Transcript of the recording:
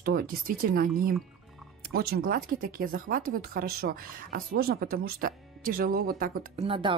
Что действительно они очень гладкие такие, захватывают хорошо, а сложно, потому что тяжело вот так вот надавливать.